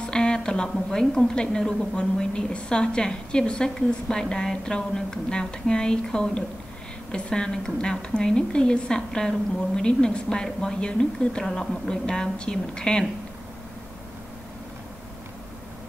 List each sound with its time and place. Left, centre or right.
0.0 s a woman's voice: centre